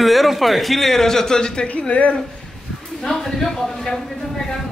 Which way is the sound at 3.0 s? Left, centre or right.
Centre.